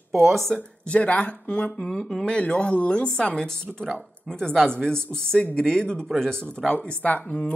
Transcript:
possa gerar um melhor lançamento estrutural. Muitas das vezes o segredo do projeto estrutural está no